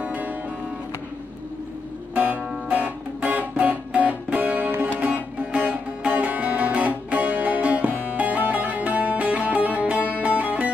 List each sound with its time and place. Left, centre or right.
0.0 s music: right
2.1 s music: right